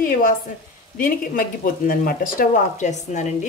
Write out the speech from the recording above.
ఈ వాసన దీనికి మగ్గిపోతుంది అనమాట. స్టవ్ ఆఫ్ చేస్తున్నానండి.